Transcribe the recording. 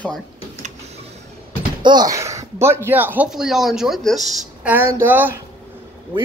Fine. Ugh. But yeah, hopefully y'all enjoyed this, and we